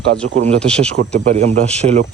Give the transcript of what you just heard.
কার্যক্রম যাতে শেষ করতে পারি আমরা সে লক্ষ্যে।